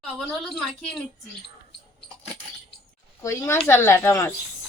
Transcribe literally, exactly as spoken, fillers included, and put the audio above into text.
লবণ হলুদ মাখিয়ে নিচ্ছি। কই মাছ আর লাটা মাছ।